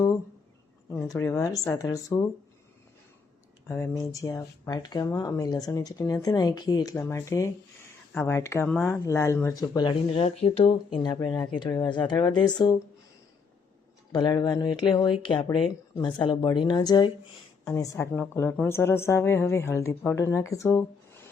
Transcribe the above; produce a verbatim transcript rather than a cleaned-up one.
અને થોડી વાર સાતળશું. હવે મેં જે આ વાટકામાં અમે લસણની ચટણી નથી નાખી, એટલા માટે આ વાટકામાં લાલ મરચું પલાળીને રાખ્યું હતું, એને આપણે નાખી થોડી વાર સાતળવા દઈશું. પલાળવાનું એટલે હોય કે આપણે મસાલો બળી ન જાય અને શાકનો કલર પણ સરસ આવે. હવે હળદી પાવડર નાખીશું.